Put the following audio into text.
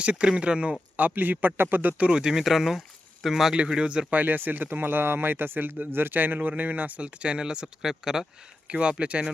शेतकरी मित्रांनो, आपली ही पट्टा पद्धत तूर होती मित्रांनो. तुम्ही मागले व्हिडिओ जर पाहिले असेल तर तुम्हाला माहीत असेल. जर चॅनलवर नवीन असेल तर चॅनलला सबस्क्राईब करा किंवा आपल्या चॅनल.